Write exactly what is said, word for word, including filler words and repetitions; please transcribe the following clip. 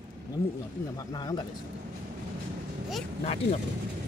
Na mu yo ting na ma na yong ga le. Na ting na.